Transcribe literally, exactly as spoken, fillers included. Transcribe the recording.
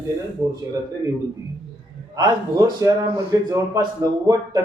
जनतेने भोर शहरातले निवडून दिले. आज भोर शहरामध्ये जवळपास नव्वद टक्के.